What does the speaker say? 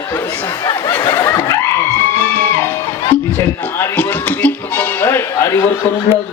थोडंसं. बिचारीनं आरीवर करून, आरीवर करून ब्लाऊज.